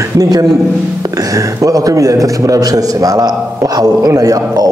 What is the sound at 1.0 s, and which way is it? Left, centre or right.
A man's voice, right.